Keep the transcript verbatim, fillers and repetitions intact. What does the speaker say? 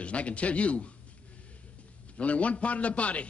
And I can tell you, there's only one part of the body.